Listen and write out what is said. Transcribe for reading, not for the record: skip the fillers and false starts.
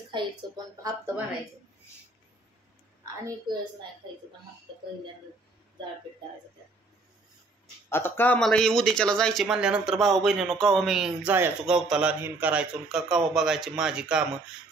खायचं पण हप्ता भरायचं आणि एक वेळेस नाही खायचं, पण हप्ता पहिल्यांदा जाळपीठ करायचं त्यात. आता कामाला हे उद्याच्याला जायचे म्हणल्यानंतर भावा बहिणीनो कवा मी जायचो गवताला आणि हिन करायचो आणि कवा बघायची माझी कामं.